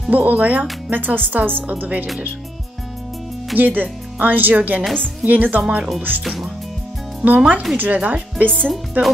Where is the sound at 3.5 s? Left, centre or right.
Right.